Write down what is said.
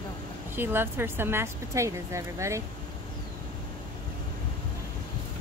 She loves her some mashed potatoes, everybody.